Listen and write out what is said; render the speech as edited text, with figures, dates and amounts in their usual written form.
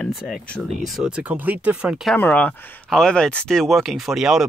Actually. So it's a complete different camera. However, it's still working for the auto.